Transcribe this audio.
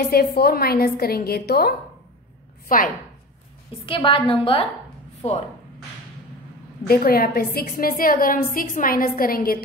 से 4 माइनस करेंगे तो 5। इसके बाद नंबर 4, देखो यहाँ पे 6 में से अगर हम 6 माइनस करेंगे।